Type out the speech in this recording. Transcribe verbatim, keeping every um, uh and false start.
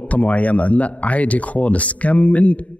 معينة، لا عادي خالص، كمل.